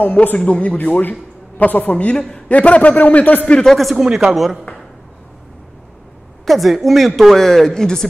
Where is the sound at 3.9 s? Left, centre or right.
Centre.